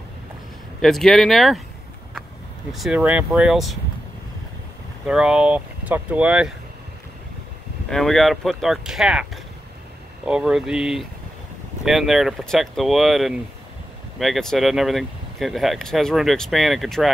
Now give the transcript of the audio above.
It's getting there. You can see the ramp rails. They're all tucked away. And we got to put our cap over the end there to protect the wood and make it so that everything has room to expand and contract.